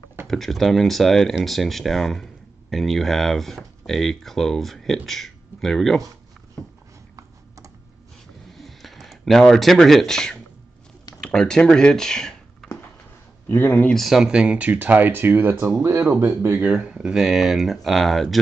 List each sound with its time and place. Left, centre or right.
0.3 s speech: centre
6.6 s a sound: left
7.2 s computer keyboard: right
8.5 s a sound: centre
11.2 s speech: centre
13.5 s speech: left
13.9 s speech: centre; by 16.8 s right
16.8 s speech: centre